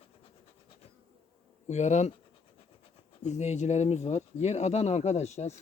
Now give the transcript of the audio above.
Uyaran izleyicilerimiz var. Yer Adana arkadaşlar.